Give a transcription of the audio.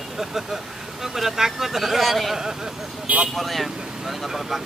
Pada takut. Iya nih. Pelopornya. Soalnya nggak pakai.